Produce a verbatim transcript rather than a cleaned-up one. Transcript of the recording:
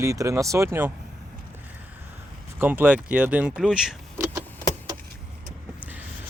Літри на сотню. В комплекті один ключ.